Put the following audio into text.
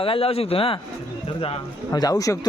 बघायला जाऊ शकतो ना? तर जा. हो, जाऊ शकतो.